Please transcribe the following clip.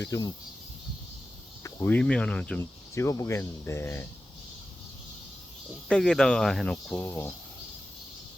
좀 보이면은 좀 찍어보겠는데 꼭대기에다가 해놓고.